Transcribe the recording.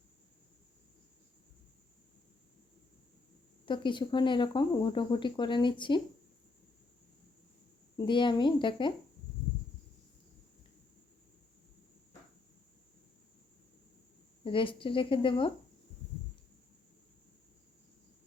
তো কিছুক্ষণ এরকম ঘুটোঘুটি করে নিচ্ছি, দিয়ে আমি এটাকে রেস্টে রেখে দেব।